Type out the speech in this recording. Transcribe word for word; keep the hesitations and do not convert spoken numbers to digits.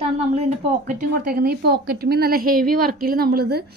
നമ്മൾ ഇതിന്റെ പോക്കറ്റും കൊടുത്തേക്കുന്നത്. ഈ പോക്കറ്റുമേ നല്ല ഹെവി വർക്കിൽ നമ്മളിത്.